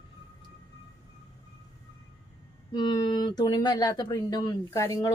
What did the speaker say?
തുണിമല്ലാത്ത പ്രിന്റും കാര്യങ്ങളും.